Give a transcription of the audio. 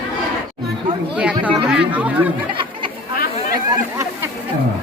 แจกข้าวห้างพี่น้อง